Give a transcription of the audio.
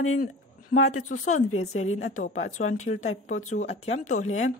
Chuanin hma te chu sawn ve zelin a tawpah chuan thil type pawh chu a thiam tawh hle.